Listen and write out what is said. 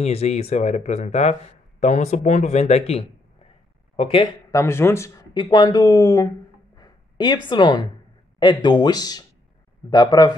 Aí você vai representar. Então, nosso ponto vem daqui. Ok? Estamos juntos? E quando y é 2, dá para